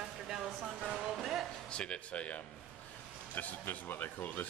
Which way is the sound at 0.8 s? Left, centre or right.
Centre.